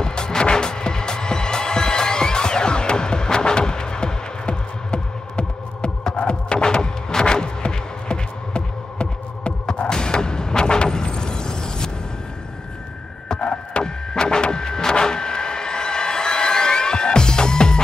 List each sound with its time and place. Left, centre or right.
0.0 s music: left
6.6 s music: left
9.8 s a sound: left
13.4 s music: left
14.3 s music: left